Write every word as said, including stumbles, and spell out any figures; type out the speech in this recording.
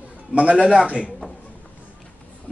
Mga lalaki.